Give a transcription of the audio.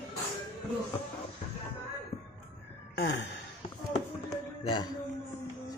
Ah. Dah.